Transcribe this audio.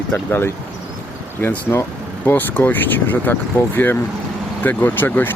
I tak dalej. Więc no, boskość, że tak powiem, tego czegoś.